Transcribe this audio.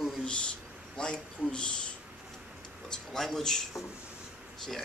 Whose what's it called, language, see,